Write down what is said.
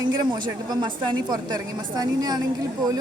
ഭയങ്കര മോശമായിട്ട് ഇപ്പം മസ്താനി പുറത്തിറങ്ങി. മസ്താനിനെ ആണെങ്കിൽ പോലും.